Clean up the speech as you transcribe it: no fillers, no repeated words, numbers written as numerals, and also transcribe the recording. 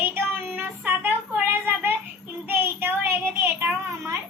এইটা অন্য সাথেও পরা যাবে, কিন্তু এইটাও রেখে দিই, এটাও আমার।